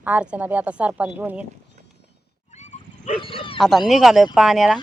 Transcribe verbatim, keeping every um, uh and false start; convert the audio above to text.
अर्चना बी आता सरपण घेऊन येईन. आता निघालोय पाण्याला.